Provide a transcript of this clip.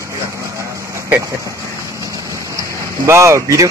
Ba, video.